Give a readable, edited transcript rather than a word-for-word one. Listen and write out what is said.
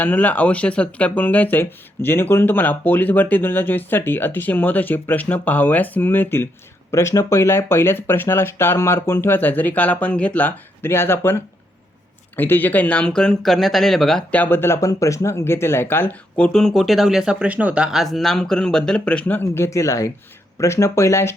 चॅनलला अवश्य सबस्क्राईब करून घ्यायचं आहे, जेणेकरून तुम्हाला पोलीस भरती 2024साठी अतिशय महत्त्वाचे प्रश्न पाहावयास मिळतील. प्रश्न पहिला आहे, पहिल्याच प्रश्नाला स्टार मार्क करून ठेवायचा आहे. जरी काल आपण घेतला तरी आज आपण इथे जे काही नामकरण करण्यात आलेलं आहे बघा, त्याबद्दल आपण प्रश्न घेतलेला आहे. काल कोठून कोठे धावली असा प्रश्न होता, आज नामकरणबद्दल प्रश्न घेतलेला आहे. प्रश्न पहिला आहे.